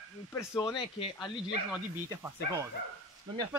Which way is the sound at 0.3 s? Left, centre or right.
Centre.